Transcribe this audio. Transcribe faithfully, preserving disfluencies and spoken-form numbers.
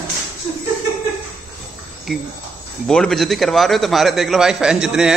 कि बोर्ड बेइज्जती करवा रहे हो तुम्हारे, देख लो भाई फैन जितने हैं।